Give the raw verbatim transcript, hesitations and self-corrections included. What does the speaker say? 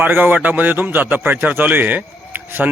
पारगाव गटामध्ये तुमचा आता प्रचार चालू आहे.